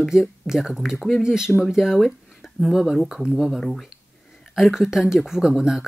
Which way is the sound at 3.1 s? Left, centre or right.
Centre.